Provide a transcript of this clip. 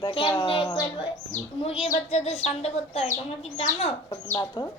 কেমনে মুরগির বাচ্চাদের শান্ত করতে হয় তোমরা কি জানো? না তো।